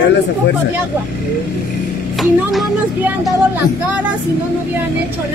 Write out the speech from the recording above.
Un poco de agua. Si no, no nos hubieran dado la cara, si no, no hubieran hecho nada.